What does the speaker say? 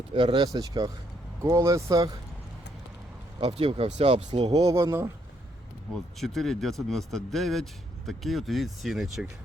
РС-очках колесах. Автівка вся обслугована. От 4999, такий от її цінничок.